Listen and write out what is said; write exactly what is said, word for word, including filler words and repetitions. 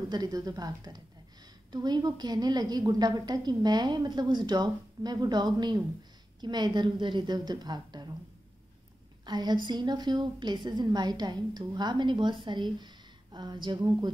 उधर इधर उधर भागता रहता है। तो वही वो कहने लगे गुंडा भट्टा कि मैं मतलब उस डॉग, मैं वो डॉग नहीं हूँ कि मैं इधर उधर इधर उधर भागता रहूँ। I have seen a few places in my time, तो हाँ, मैंने बहुत सारे जगहों को।